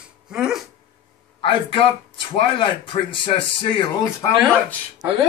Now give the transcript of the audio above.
I've got Twilight Princess sealed. How much?